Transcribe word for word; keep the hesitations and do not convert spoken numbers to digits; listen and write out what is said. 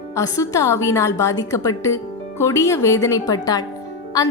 அசுத்த ஆவியினால் பாதிக்கப்பட்டு கொடிய வேதனைப்பட்டாள். அந்த.